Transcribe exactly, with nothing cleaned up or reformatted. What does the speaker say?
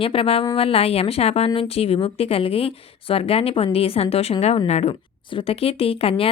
ప్రభావం వల్ల యమశాపాన్నుంచి విముక్తి కలిగి స్వర్గాన్ని పొంది సంతోషంగా ఉన్నాడు. శృతకీర్తి కన్యా.